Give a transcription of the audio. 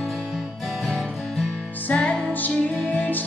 Satin sheets.